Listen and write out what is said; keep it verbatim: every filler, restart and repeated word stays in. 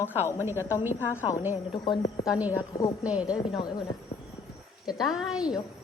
เขามื้อนี้ก็ต้องมีผ้าเขาแน่นะทุกคน ตอนนี้ก็หกแน่เด้อพี่น้องเอ้ยพุ่นนะ กระจายอยู่